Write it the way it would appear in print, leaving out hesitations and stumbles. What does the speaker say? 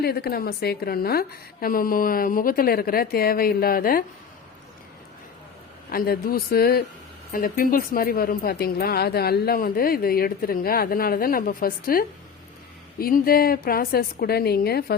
எதுக்கு நம்ம சேர்க்குறோன்னா, நம்ம முகத்தில் இருக்கிற தேவையில்லாத அந்த தூசு, அந்த பிம்பிள்ஸ் மாதிரி வரும் பார்த்தீங்களா, அது எல்லாம் வந்து இது எடுத்துருங்க. அதனால தான் நம்ம ஃபஸ்ட்டு இந்த ப்ராசஸ் கூட நீங்கள்.